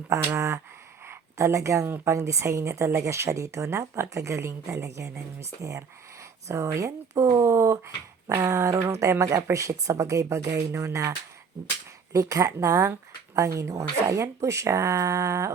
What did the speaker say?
Para talagang pang-design na talaga siya dito. Napakagaling talaga ng mister. So, yan po. Marunong tayo mag-appreciate sa bagay-bagay, no, na likha ng Panginoon. So, ayan po siya.